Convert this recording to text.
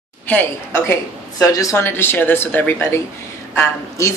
Hey, okay, so just wanted to share this with everybody.